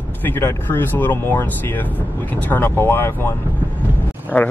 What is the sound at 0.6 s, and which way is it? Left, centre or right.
Speech, left.